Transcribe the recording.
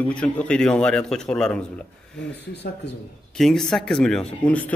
Uchun o'qiydigan variant qo'chqorlarimiz bular. Bunisi 8 million. Keyingisi 8 million so'm. Unisi.